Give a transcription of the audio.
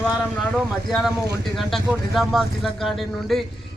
శనివారం నాడు మధ్యాహ్నము 1 గంటకు నిజామాబాద్ తిలక్ గార్డెన్ నుండి